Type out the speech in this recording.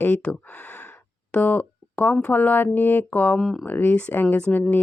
এই তো। তো কম ফলোয়ার নিয়ে, কম রিচ এঙ্গেজমেন্ট নিয়ে।